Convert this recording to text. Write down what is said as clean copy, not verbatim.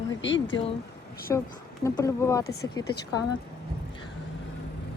Відділу, щоб не полюбуватися квіточками.